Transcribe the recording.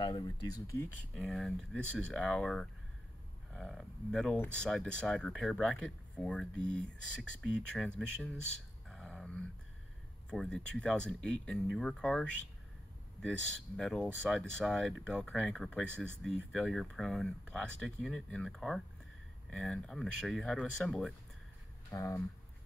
Tyler with Diesel Geek, and this is our metal side-to-side repair bracket for the 6-speed transmissions for the 2008 and newer cars. This metal side-to-side bell crank replaces the failure-prone plastic unit in the car, and I'm going to show you how to assemble it.